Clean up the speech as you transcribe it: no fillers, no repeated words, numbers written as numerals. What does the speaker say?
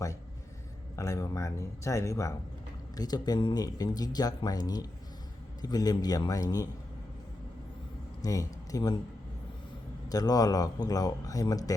ไป อะไรประมาณนี้ใช่หรือเปล่า หรือจะเป็นนี่เป็นยึกยักมาอย่างนี้ ที่เป็นเหลี่ยมๆมาอย่างนี้ นี่ที่มันจะล่อหลอกพวกเราให้มันแต